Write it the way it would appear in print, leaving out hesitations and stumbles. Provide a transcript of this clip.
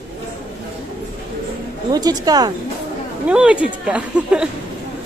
Нучечка! Нючечка!